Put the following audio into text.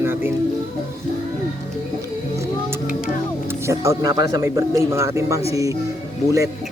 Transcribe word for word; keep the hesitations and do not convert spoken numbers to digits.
Natin. Shout out nga pala sa may birthday mga katimbang, si Bullet.